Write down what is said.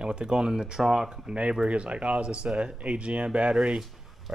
And with it going in the trunk, my neighbor, he was like, oh, is this a AGM battery or